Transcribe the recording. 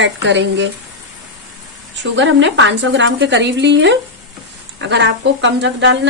Add करेंगे। Sugar हमने 500 ग्राम के करीब ली है। अगर आपको कम रख डालना।